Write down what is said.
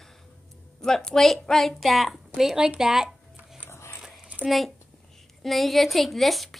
But wait like that, wait like that. And then you're gonna take this.